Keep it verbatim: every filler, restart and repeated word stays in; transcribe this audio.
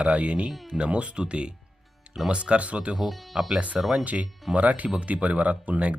नारायणी नमोस्तुते. नमस्कार श्रोते हो, आपल्या सर्वांचे मराठी भक्ती परिवारात पुन्हा एकदा.